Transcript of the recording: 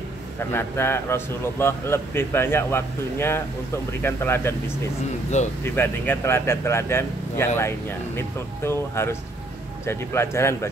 Ternyata Rasulullah lebih banyak waktunya untuk memberikan teladan bisnis dibandingkan teladan-teladan yang lainnya. Ini tentu harus jadi pelajaran bagi